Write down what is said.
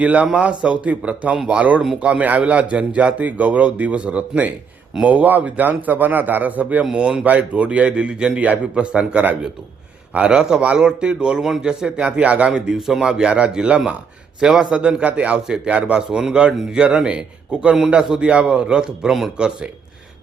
જિલ્લામાં સૌથી પ્રથમ વાલોડ મુકામે આવેલા જનજાતિ ગૌરવ દિવસ રથને મહુવા વિધાનસભાના ધારાસભ્ય મોહનભાઈ ઢોડિયાએ લીલી ઝંડી આપી પ્રસ્થાન કરાવ્યું હતું. આ રથ વાલોડથી ડોલવણ જશે, ત્યાંથી આગામી દિવસોમાં વ્યારા જિલ્લામાં સેવા સદન ખાતે આવશે. ત્યારબાદ સોનગઢ, નિઝર અને કુકરમુંડા સુધી આ રથ ભ્રમણ કરશે.